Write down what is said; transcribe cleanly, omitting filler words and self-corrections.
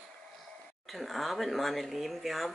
Guten Abend, meine Lieben. Wir haben